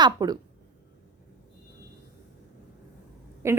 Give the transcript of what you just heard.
అప్పుడు.